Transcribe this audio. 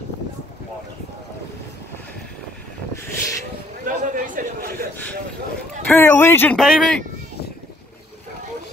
Imperial Legion, baby!